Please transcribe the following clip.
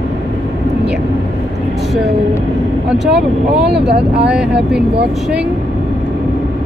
Yeah. So on top of all of that, I have been watching.